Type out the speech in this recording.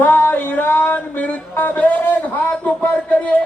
Iran Mirza बेग हाथ ऊपर करिए।